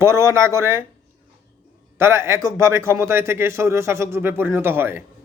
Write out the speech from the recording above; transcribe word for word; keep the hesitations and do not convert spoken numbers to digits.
পরোয়া না করে তারা এককভাবে ক্ষমতায় থেকে স্বৈরশাসক রূপে পরিণত হয়।